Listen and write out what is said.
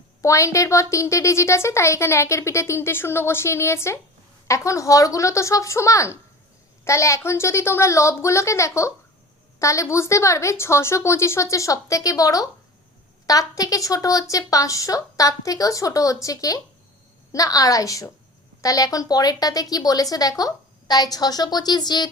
পয়েন্টের পর তিনটে ডিজিট আছে, তাই এখানে একের পিঠে তিনটে শূন্য বসিয়ে নিয়েছে। এখন হরগুলো তো সব সমান, তাহলে এখন যদি তোমরা লবগুলোকে দেখো তাহলে বুঝতে পারবে 625 হচ্ছে সব থেকে বড়, তার থেকে ছোট হচ্ছে 500, তার থেকেও ছোট হচ্ছে কে না 250। তাহলে এখন পরেরটাতে কি বলেছে দেখো, তাই 625 যেহেতু